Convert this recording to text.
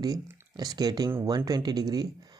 Skating 120 degree.